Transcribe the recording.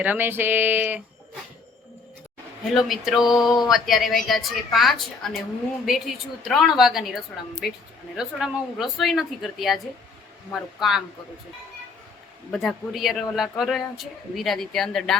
રમે છે. હેલો મિત્રો, અત્યારે વાગ્યા છે 5 અને હું બેઠી છું 3 વાગ્યાની રસોડામાં બેઠી છું અને રસોડામાં હું રસોઈ નથી કરતી આજે, મારું કામ કરું છું. બધા કુરિયર ઓલા કર્યા છે. વીરાદિત્ય અંદર.